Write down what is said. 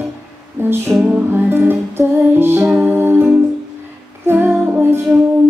那说话的对象格外重。